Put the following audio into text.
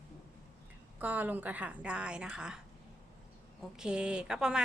ก็ลงกระถางได้นะคะ โอเค ก็ประมาณ